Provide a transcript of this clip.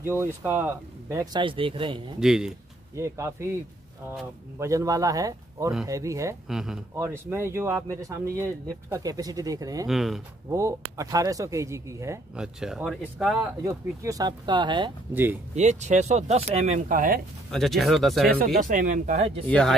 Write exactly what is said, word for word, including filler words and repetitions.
जो इसका back size देख रहे हैं जी जी, ये काफ़ी वजन वाला है और हैवी है। और इसमें जो आप मेरे सामने ये लिफ्ट का कैपेसिटी देख रहे हैं वो अठारह सौ केजी की है। अच्छा। और इसका जो पीटीओ शाफ्ट का है जी, ये छह सौ दस एम एम का है। अच्छा, छह सौ दस छह सौ दस एम एम का है। ये।